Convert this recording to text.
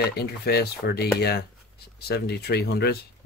Interface for the 7300.